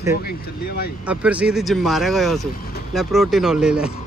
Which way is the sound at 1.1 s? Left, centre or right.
Centre.